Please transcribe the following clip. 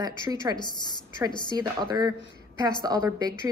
That tree, tried to see the other, past the other big tree.